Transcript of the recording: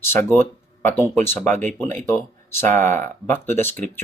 Sagot patungkol sa bagay po na ito sa Back to the Scripture.